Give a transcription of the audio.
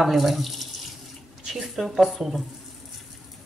В чистую посуду.